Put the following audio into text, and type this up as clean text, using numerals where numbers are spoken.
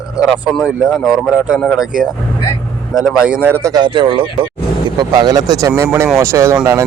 റഫൊന്നുമില്ല, നോർമലായിട്ട് തന്നെ കിടക്കുക. എന്നാലും വൈകുന്നേരത്തെ കാറ്റേ ഉള്ളൂ. ഇപ്പോൾ പകലത്തെ ചെമ്മീൻ പണി മോശമായതുകൊണ്ടാണ്.